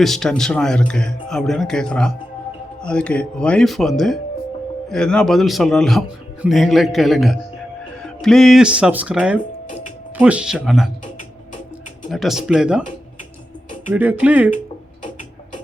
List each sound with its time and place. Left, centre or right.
0.0 s a man's voice: centre
9.6 s music: left
10.2 s a man's voice: centre
12.1 s a man's voice: centre
13.9 s speech: centre